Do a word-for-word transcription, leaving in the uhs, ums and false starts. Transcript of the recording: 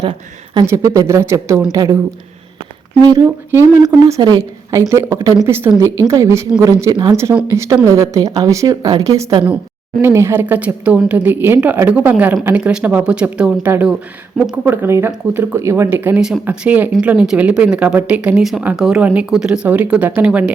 అని చెప్పి పెద్దరాజు చెప్తూ ఉంటాడు. మీరు ఏమనుకున్నా సరే, అయితే ఒకటి అనిపిస్తుంది, ఇంకా ఈ విషయం గురించి నాంచడం ఇష్టం లేదత్తయ్య, ఆ విషయం అడిగేస్తాను అని నిహారిక చెప్తూ ఉంటుంది. ఏంటో అడుగు బంగారం అని కృష్ణబాబు చెప్తూ ఉంటాడు. ముక్కు పుడకలైన కూతురుకు ఇవ్వండి, కనీసం అక్షయ ఇంట్లో నుంచి వెళ్ళిపోయింది కాబట్టి కనీసం ఆ గౌరవాన్ని కూతురు సౌరికు దక్కనివ్వండి.